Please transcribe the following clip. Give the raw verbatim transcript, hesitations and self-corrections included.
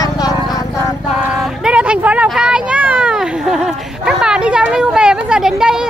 Đây là thành phố Lào Cai nhá. Các bà đi giao lưu về bây giờ đến đây.